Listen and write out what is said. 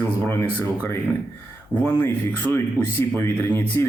Збройних сил України. Вони фіксують усі повітряні цілі.